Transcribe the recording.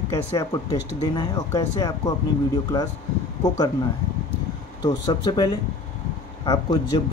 कैसे आपको टेस्ट देना है और कैसे आपको अपनी वीडियो क्लास को करना है। तो सबसे पहले आपको जब